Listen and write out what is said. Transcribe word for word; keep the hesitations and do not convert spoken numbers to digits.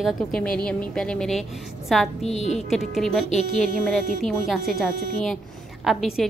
क्योंकि मेरी अम्मी पहले मेरे साथ ही करीबन एक ही एरिया में रहती थी, वो यहाँ से जा चुकी हैं। अब इस।